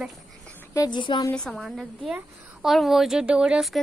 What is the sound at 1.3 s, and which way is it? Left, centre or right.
Speech, centre.